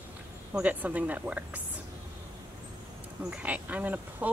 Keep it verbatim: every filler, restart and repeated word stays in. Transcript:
We'll get something that works. Okay, I'm gonna pull